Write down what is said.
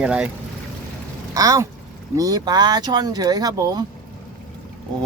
อะไร เอามีปลาช่อนเฉยครับผม โอ้โห